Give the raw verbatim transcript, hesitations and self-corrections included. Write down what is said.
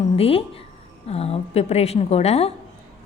ఉంది ప్రిపరేషన్ కూడా.